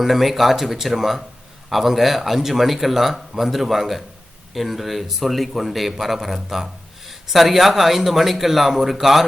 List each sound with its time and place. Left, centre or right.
0.0 s a man's voice: centre